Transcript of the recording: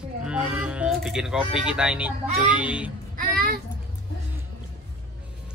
Bikin kopi kita ini cuy.